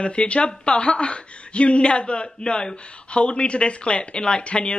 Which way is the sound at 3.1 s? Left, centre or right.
Left.